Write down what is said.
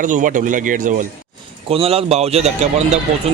उभा ठेवलेला गेटजवळ. कोणालाच भाऊच्या धक्क्यापर्यंत पोहोचून.